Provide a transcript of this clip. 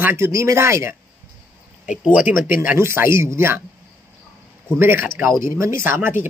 ผ่านจุดนี้ไม่ได้เนี่ย ไอ้ตัวที่มันเป็นอนุสัยอยู่เนี่ย คุณไม่ได้ขัดเกลาทีนี้มันไม่สามารถที่จะ